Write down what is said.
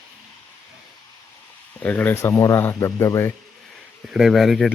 इकडे समोर हा धबधबा आहे, इकडे बॅरिकेड.